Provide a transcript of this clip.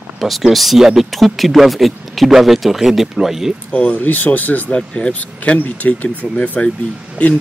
Parce que s'il y a des troupes qui doivent être redéployées, or resources that perhaps can be taken from FIB.